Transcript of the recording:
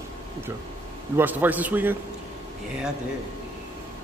Okay. You watched the fights this weekend? Yeah, I did.